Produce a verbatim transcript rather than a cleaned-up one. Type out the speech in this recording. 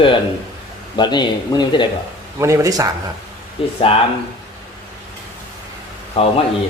อนบัดนี้มื้อนี้วันที่ใดก่อน วันนี้วันที่สามครับ ที่สาม เข้ามาอีก